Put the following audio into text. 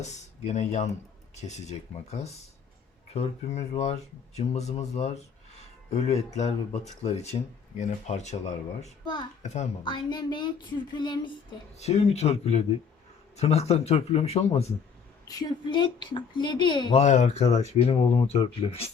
Gene yan kesecek makas. Törpümüz var, cımbızımız var. Ölü etler ve batıklar için gene parçalar var. Baba, Efendim baba? Annem beni törpülemişti. Seni mi törpüledi? Tırnaklarını törpülemiş olmasın? Törpüledi. Vay arkadaş, benim oğlumu törpülemiş.